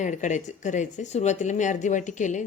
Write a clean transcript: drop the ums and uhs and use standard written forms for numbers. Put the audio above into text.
Add करायचे. सुरुवातीला मी अर्धी वाटी केले.